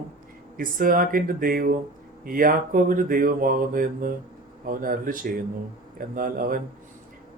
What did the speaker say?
യിസ്ഹാക്കിന്റെ ദൈവവും യാക്കോബിന്റെ ദൈവവുമാകുന്നു എന്ന് അവൻ അരുളി ചെയ്യുന്നു. എന്നാൽ അവൻ